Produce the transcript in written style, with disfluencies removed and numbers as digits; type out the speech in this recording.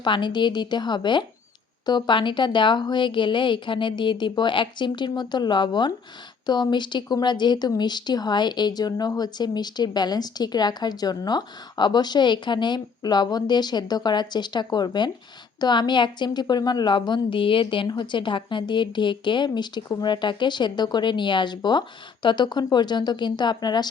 পানি দিয়ে দিতে হবে। তো পানিটা দেওয়া হয়ে গেলে এখানে দিয়ে দিব 1 চিমটির মতো লবণ। তো মিষ্টি কুমড়া যেহেতু মিষ্টি হয়, এই জন্য হচ্ছে মিষ্টির ব্যালেন্স ঠিক রাখার জন্য অবশ্যই এখানে লবণ দিয়ে সেদ্ধ করার চেষ্টা করবেন। তো আমি 1 চিমটি পরিমাণ লবণ দিয়ে দেন হচ্ছে ঢাকনা দিয়ে ঢেকে মিষ্টি কুমড়াটাকে সেদ্ধ করে নিয়ে আসব। ততক্ষণ পর্যন্ত কিন্তু আপনারা